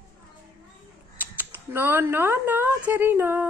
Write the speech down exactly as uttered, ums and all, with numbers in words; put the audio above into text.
No no no Cherry no.